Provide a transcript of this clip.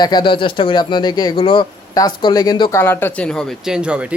দেখা দেওয়ার চেষ্টা করি আপনাদেরকে। এগুলো টাচ করলে কিন্তু কালারটা চেঞ্জ হবে।